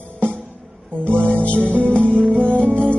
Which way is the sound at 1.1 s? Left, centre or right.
Right.